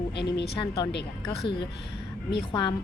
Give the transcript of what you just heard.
แอนิเมชันตอนเด็กอะก็คือ มีความ